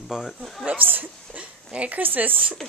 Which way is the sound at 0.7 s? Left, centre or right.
Right.